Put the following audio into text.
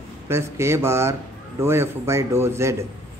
Plus k bar dou f by dou z.